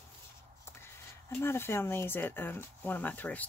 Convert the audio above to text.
I might have found these at one of my thrift